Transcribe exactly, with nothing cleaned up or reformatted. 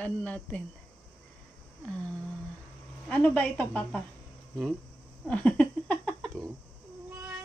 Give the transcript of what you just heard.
Ano natin? Ah, ano ba ito, Papa? Hmm? Ito.